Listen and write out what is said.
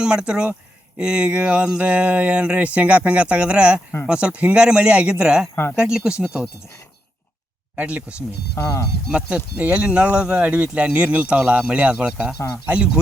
ಮಾಡ್ತಿರು ಈಗ ಒಂದು ಏನ್ರಿ ಶೇಂಗಾ ಪೆಂಗಾ ತೆಗೆದ್ರೆ ಒಂದ್ ಸ್ವಲ್ಪ ಹಿಂಗಾರಿ ಮಳೆ ಆಗಿದ್ರೆ ಕಡ್ಲಿ ಕುಸ್ಮಿ ತಗೋತಿದ್ರು, ಕಡ್ಲಿ ಕುಸ್ಮಿ. ಮತ್ತು ಎಲ್ಲಿ ನಳ್ಳದ ಅಡವಿ ಐತ್ಲ, ನೀರು ನಿಲ್ತಾವಲ್ಲ ಮಳೆ ಆದ ಬಳಿಕ ಅಲ್ಲಿ.